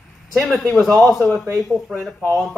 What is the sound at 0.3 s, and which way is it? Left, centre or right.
A man's voice, centre.